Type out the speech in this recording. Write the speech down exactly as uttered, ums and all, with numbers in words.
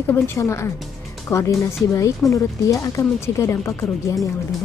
Kebencanaan. Koordinasi baik menurut dia akan mencegah dampak kerugian yang lebih.